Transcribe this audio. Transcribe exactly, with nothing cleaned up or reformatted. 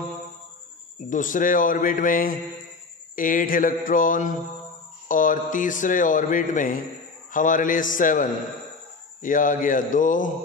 दूसरे ऑर्बिट में eight electron और तीसरे ऑर्बिट में हमारे लिए सेवन। यह आ गया दो।